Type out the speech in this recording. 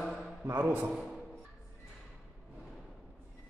معروفة.